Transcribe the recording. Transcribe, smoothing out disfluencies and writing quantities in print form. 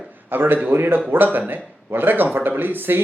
അവരുടെ ജോലിയുടെ കൂടെ തന്നെ വളരെ കംഫർട്ടബിളി സെയിം.